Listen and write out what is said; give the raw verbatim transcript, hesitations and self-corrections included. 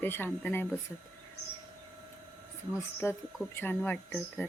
ते शांत नाही बसत. असं मस्तच खूप छान वाटतं. तर.